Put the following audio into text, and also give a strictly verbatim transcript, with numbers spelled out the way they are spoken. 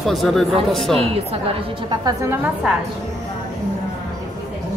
Fazendo a hidratação. Isso, agora a gente já tá fazendo a massagem.